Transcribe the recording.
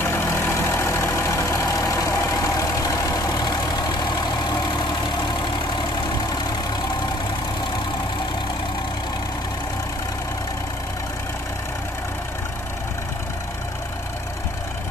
(no speech)